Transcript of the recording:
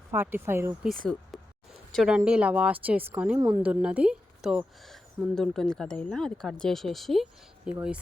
45 rupees. చూడండి, ఇలా wash చేసుకొని ముందున్నది ముందుంటుంది కదా ఇలా, అది కట్ చేసేసి ఇగో ఈ.